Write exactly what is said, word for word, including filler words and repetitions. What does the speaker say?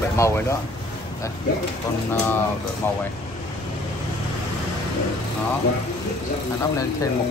Bảy màu này nữa. Đây, con uh, đổi màu này. Đó, lắp lên trên một.